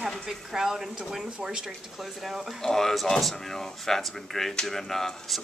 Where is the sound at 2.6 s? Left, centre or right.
Centre.